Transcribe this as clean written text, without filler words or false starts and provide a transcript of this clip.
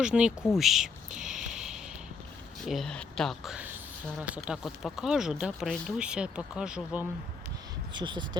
Кущ. Так, зараз отак от покажу, да, пройдуся, покажу вам цю систему.